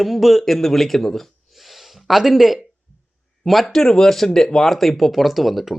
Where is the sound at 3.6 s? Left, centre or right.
Centre.